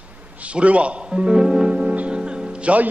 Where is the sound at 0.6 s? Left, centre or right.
Right.